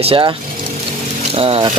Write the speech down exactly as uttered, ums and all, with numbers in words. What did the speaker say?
Ya. Nah,